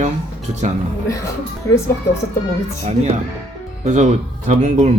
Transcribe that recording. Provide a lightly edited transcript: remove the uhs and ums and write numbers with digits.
좋지 않아. 그럴 수밖에 없었던 거겠지. 아니야. 그래서 자본금을.